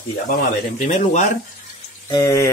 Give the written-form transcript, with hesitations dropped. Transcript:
Vamos a ver, en primer lugar,